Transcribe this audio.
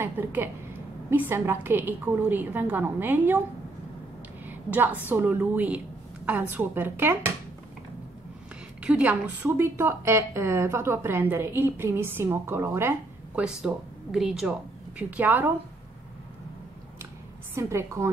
Perché mi sembra che i colori vengano meglio. Già solo lui ha il suo perché. Chiudiamo subito e vado a prendere il primissimo colore, questo grigio più chiaro, sempre con